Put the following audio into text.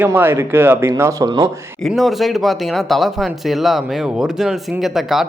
அதிகமாக இருக்குது அப்படின்னு தான் சொல்லணும். இன்னொரு சைடு பார்த்தீங்கன்னா தலை ஃபேன்ஸ் எல்லாமே ஒரிஜினல் சிங்கத்தை.